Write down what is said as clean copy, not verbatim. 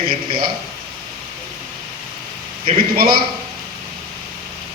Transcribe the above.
घेतल्या, हे मी तुम्हाला.